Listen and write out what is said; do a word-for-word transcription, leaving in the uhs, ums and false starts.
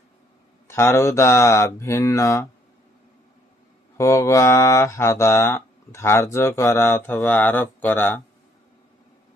থারুদা ভিন্ন। ফোগাহাদা ধার্য করা অথবা আরোপ করা।